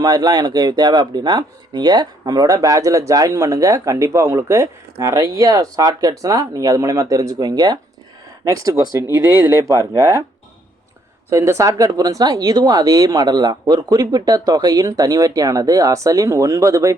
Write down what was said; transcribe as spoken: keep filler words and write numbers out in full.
மாதிரிலாம் எனக்கு தேவை அப்படின்னா நீங்கள் நம்மளோட பேட்சில் ஜாயின் பண்ணுங்கள். கண்டிப்பாக உங்களுக்கு நிறைய ஷார்ட்கட்ஸ்லாம் நீங்கள் அது மூலயமா தெரிஞ்சுக்குவீங்க. நெக்ஸ்ட் கொஸ்டின் இதே இதிலே பாருங்கள். ஸோ இந்த ஷார்ட்கட் புரிஞ்சுன்னா இதுவும் அதே மாடல் தான். ஒரு குறிப்பிட்ட தொகையின் தனிவட்டியானது அசலின் ஒன்பது பை.